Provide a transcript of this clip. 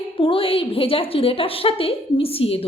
পুরো এই ভেজা চিড়েটার সাথে মিশিয়ে দেবো।